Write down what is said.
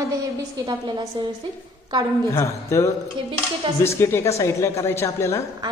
हे biscuit आपल्याला असं व्यवस्थित काढून घ्यायचं. तर हे बिस्किट एका साईडला करायचे आपल्याला.